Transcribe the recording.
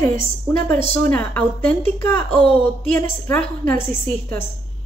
¿Eres una persona auténtica o tienes rasgos narcisistas?